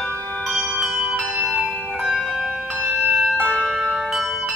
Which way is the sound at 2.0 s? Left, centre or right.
Centre.